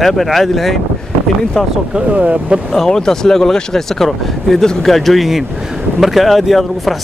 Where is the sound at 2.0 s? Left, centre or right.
Right.